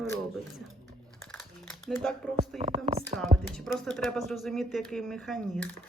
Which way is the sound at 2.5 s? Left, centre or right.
Right.